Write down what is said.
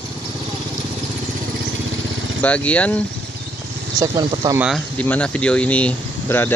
Bagian segmen pertama di mana video ini berada.